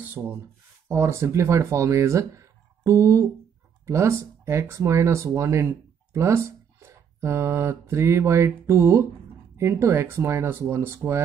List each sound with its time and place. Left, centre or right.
0.2 s speech: centre
0.8 s speech: right